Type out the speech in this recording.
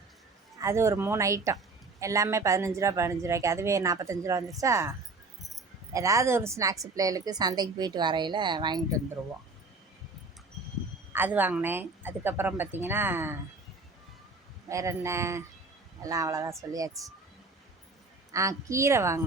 அது ஒரு 3 ஐட்டம் எல்லாமே 15 ரூபா 15 ரூபாய்க்கு. அதுவே 45 ரூபா வந்துச்சா. ஏதாவது ஒரு ஸ்நாக்ஸ் பிள்ளைகளுக்கு சந்தைக்கு போயிட்டு வரையில் வாங்கிட்டு வந்துடுவோம். அது வாங்கினேன். அதுக்கப்புறம் பார்த்திங்கன்னா வேறு என்ன, எல்லாம் அவ்வளோதான் சொல்லியாச்சு. கீரை வாங்கினேன்.